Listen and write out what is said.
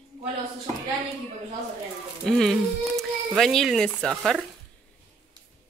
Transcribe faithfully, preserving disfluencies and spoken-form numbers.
Коля услышал пряники и побежал за пряниками. Угу. Ванильный сахар.